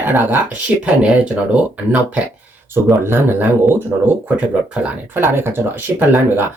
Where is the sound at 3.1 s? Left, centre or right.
Right.